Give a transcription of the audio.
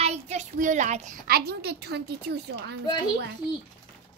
I just realized I didn't get 22, so I'm Bro, he peeked.